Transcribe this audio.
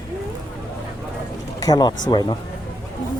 แครอทสวยเนาะ